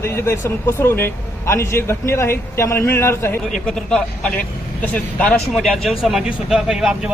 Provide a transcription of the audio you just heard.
गैरसमज पसरवू नये आणि जे घटनेत आहे ते आम्हाला मिळणारच आहे. एकत्रता आले. तसेच धाराशिवमध्ये आज जलसमाधी सुद्धा काही आमच्या.